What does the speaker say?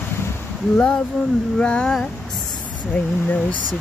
Love on the rocks, ain't no.